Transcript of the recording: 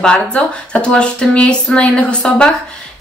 Bardzo tatuaż w tym miejscu na innych osobach.